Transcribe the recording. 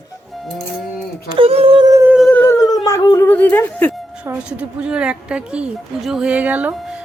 মাগুলো দিলেন। সরস্বতী পুজোর একটা কি পুজো হয়ে গেল।